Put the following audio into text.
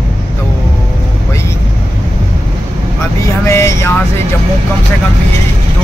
तो भाई अभी हमें यहाँ से जम्मू कम से कम भी 2